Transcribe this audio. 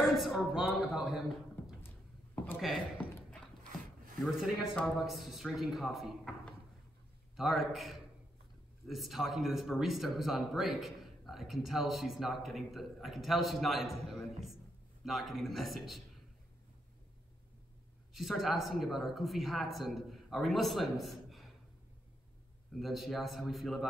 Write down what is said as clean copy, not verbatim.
Parents are wrong about him. Okay. We were sitting at Starbucks just drinking coffee. Tarek is talking to this barista who's on break. I can tell she's not into him, and he's not getting the message. She starts asking about our goofy hats and are we Muslims? And then she asks how we feel about